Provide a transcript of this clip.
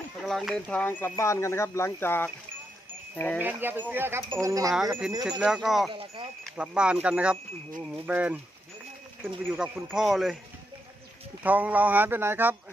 กำลังเดินทางกลับบ้านกันนะครับ หลังจาก แห่ องค์มหากฐินเสร็จแล้วก็ กลับบ้านกันนะครับโอ้หมูแบน ขึ้นไปอยู่กับคุณพ่อเลย พี่ทองเราหายไปไหนครับ